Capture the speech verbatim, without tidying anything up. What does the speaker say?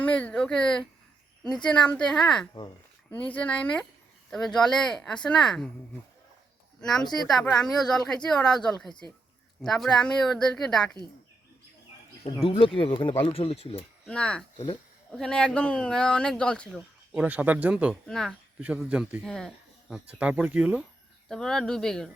আমি ওকে নিচে নামতে, হ্যাঁ, নিচে নামে তবে জলে আসে না, নামছি, তারপর আমিও জল খাইছি, ওরাও জল খাইছে। তারপরে আমি ওদেরকে ডাকি। ডুবলো কিভাবে? ওখানে বালু ঠালু ছিল? না। তাহলে? ওখানে একদম আহ, অনেক জল ছিল। ওরা সাঁতার জানতো? না। তুই সাঁতার জানতি? হ্যাঁ। আচ্ছা, তারপরে কি হলো? তারপর ওরা ডুবে গেল।